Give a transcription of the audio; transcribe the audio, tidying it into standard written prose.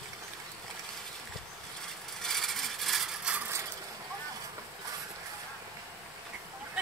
(no speech)